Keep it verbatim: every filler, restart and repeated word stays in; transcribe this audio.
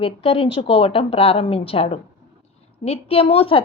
వెత్కరించుకోవటం ప్రారంభించాడు. నిత్యము.